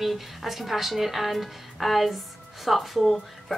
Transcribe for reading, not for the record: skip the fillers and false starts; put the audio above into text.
Be as compassionate and as thoughtful for